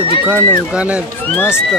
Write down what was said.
दुकान है, दुकान है मस्त।